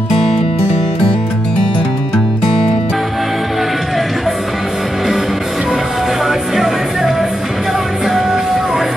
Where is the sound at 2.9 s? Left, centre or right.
Centre.